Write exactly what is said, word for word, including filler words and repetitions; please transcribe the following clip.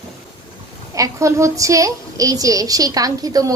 এখন হচ্ছে এই যে সেই কাঙ্ক্ষিত।